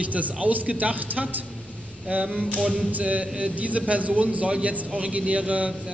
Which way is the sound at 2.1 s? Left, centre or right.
Right.